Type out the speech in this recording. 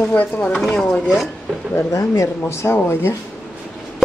Voy a tomar mi olla, ¿verdad? Mi hermosa olla.